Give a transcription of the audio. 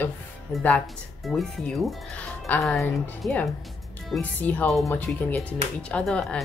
Of that with you, and yeah, we see how much we can get to know each other.